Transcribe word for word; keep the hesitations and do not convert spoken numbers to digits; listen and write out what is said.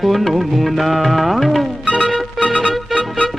নমুনা।